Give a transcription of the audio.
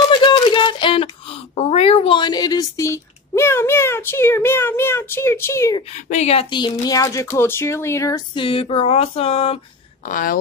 Oh my god, we got an rare one. It is the meow meow cheer meow meow cheer cheer. We got the Meowgical Cheerleader. Super awesome. I